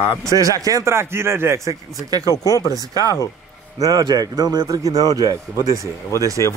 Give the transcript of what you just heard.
Você já quer entrar aqui, né, Jack? Você quer que eu compre esse carro? Não, Jack, não entra aqui não, Jack. Eu vou descer, eu vou descer.